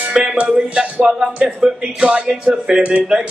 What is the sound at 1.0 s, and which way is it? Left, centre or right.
Music, centre.